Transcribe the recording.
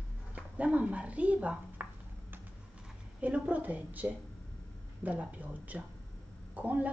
La mamma arriva e lo protegge dalla pioggia con la